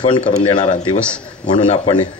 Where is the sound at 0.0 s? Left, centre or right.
Left.